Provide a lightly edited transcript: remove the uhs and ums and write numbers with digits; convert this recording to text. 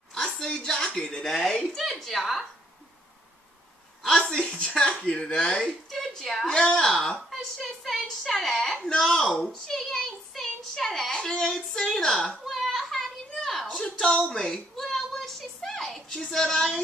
I see Jackie today. Did ya? I see Jackie today. Did ya? Yeah. Has she seen Shelley? No. She ain't seen Shelley. She ain't seen her. Well, how do you know? She told me. Well, what'd she say? She said I ain't.